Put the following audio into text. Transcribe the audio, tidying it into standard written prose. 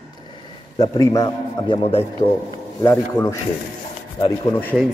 La prima, abbiamo detto, la riconoscenza. La riconoscenza.